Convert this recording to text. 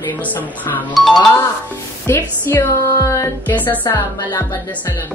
Mo sa mukha mo. Oh, tips yun! Kesa sa malapad na salamin.